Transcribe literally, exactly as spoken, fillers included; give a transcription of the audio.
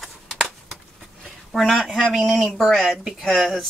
We're not having any bread because